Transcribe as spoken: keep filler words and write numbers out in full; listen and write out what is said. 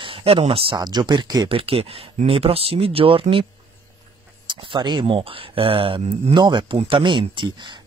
Era un assaggio perché? Perché nei prossimi giorni faremo eh, nove appuntamenti.